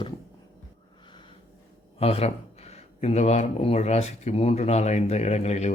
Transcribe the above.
மகரம். இந்த வாரம் உங்கள் ராசிக்கு 3, 4, 5 இடங்களில்.